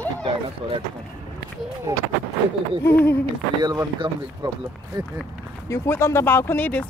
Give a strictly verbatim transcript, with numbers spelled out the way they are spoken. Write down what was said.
Dinosaur at home. If real one come, big problem. You put on the balcony this.